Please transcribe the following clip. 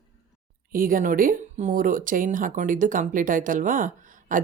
ಈಗ ನೋಡಿ, 3 chain ಹಾಕ್ಕೊಂಡಿದ್ದು complete ಆಯ್ತಲ್ವಾ?